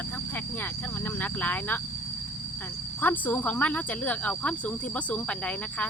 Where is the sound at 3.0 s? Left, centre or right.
Centre.